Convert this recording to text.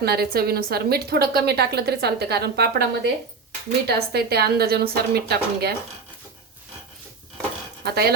टाकणारे चवीनुसार मीठ थोडं कमी टाकलं तरी चालतं, कारण पापडामध्ये मीठ असतंय, त्या अंदाजानुसार मीठ टाकून घ्या. आता याला.